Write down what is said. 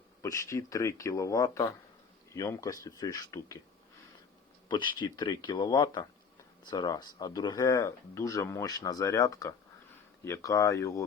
Почти 3 кВт ёмкость у цієї штуки. Почти 3 кВт, це раз. А друге, дуже мощна зарядка, яка його.